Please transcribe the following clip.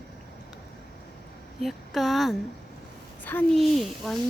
약간 산이